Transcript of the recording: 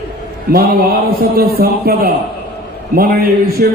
మన వారసత్వ సంపద. మనం ఈ విషయం.